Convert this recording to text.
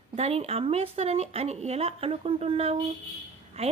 దానిని అమ్మేస్తానని అని ఎలా అనుకుంటున్నావు?